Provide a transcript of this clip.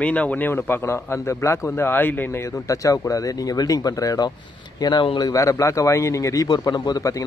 மெயினாக ஒன்றே ஒன்று பார்க்கணும், அந்த பிளாக் வந்து ஆயில் லைனை எதுவும் டச் ஆகக்கூடாது நீங்கள் வெல்டிங் பண்ணுற இடம். ஏன்னா உங்களுக்கு வேறு பிளாக்கை வாங்கி நீங்கள் ரீபோர் பண்ணும்போது பார்த்தீங்கன்னா.